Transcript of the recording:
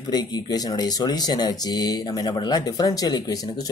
ஈக்குவேஷனுடைய சொல்யூஷனை வச்சு நம்ம என்ன பண்ணலாம்? டிஃபரன்ஷியல் ஈக்குவேஷனுக்கு.